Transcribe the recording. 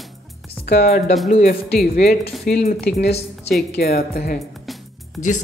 इसका WFT wet film thickness check किया जाता है। जिस।